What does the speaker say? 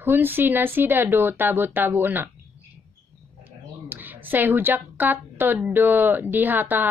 Hunsi nasida do tabotabona. Sai hujangkathon do di hata.